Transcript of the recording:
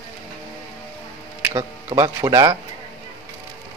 Các bác phối đá.